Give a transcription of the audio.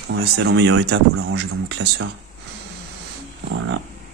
Je prendrai celle en meilleur état pour la ranger dans mon classeur. Voilà.